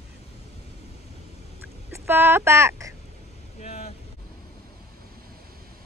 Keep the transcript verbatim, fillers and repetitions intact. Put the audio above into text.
Far back. Yeah.